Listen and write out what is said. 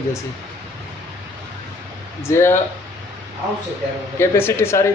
જશે. જે કેપેસિટી સારી.